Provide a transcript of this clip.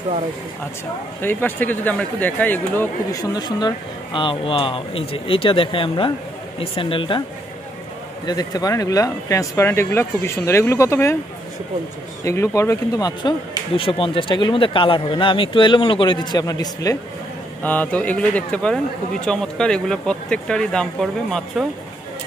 আচ্ছা, তো এই পাশ থেকে যদি আমরা একটু দেখাই, এগুলো খুবই সুন্দর সুন্দর। ওয়াও, এই যে এইটা দেখাই আমরা, এই স্যান্ডেলটা, এটা দেখতে পারেন, এগুলা ট্রান্সপারেন্ট, এগুলো খুবই সুন্দর। এগুলো কত ভাইয়া? 250। এগুলো পড়বে কিন্তু মাত্র 250 টাকা। এগুলোর মধ্যে কালার হবে না, আমি একটু এলোমেলো করে দিচ্ছি আপনার ডিসপ্লে। তো এগুলো দেখতে পারেন, খুবই চমৎকার। এগুলো প্রত্যেকটারই দাম পড়বে মাত্র